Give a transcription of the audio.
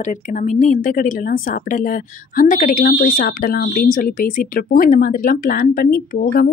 இருக்குது, நம்ம இன்னும் எந்த கடையிலலாம் சாப்பிடலை, அந்த கடைக்கெலாம் போய் சாப்பிடலாம் அப்படின்னு சொல்லி பேசிகிட்டு இருப்போம். இந்த மாதிரிலாம் பிளான் பண்ணி போகவும்.